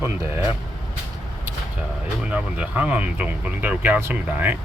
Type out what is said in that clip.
얇은데, 자, 이번 얇은데 항은 좀 그런 대로 괜찮습니다.